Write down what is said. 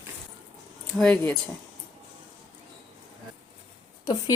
হয়ে গিয়েছে। তো।